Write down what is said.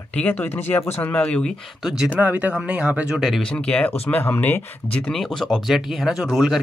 ठीक है, तो इतनी चीज़ आपको समझ में आ गई होगी। तो जितना अभी तक हमने यहाँ पे जो डेरिवेशन किया है उसमें हमने जितनी उस ऑब्जेक्ट की है ना जो रोल।